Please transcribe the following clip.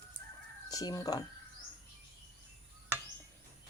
ชิมก่อน